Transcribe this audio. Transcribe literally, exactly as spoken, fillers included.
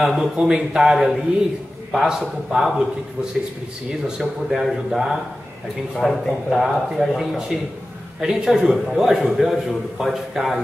No comentário ali, passa pro Pablo o que que vocês precisam, se eu puder ajudar, a gente está em contato e a gente, a gente ajuda. Eu ajudo, eu ajudo. Pode ficar aí.